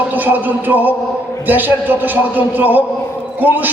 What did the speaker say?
যত ষড়যন্ত্র হোক, দেশের যত ষড়যন্ত্র হোক, কোন।